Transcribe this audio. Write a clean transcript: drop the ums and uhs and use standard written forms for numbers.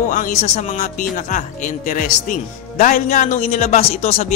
Ang isa sa mga pinaka-interesting. Dahil nga nung inilabas ito sa